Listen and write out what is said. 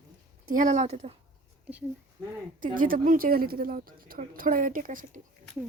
ती ह्याला लावते तर. कशाला? ते जिथं बुमची झाली तिथं लावते थोडा थोडा वेळ टेकायसाठी.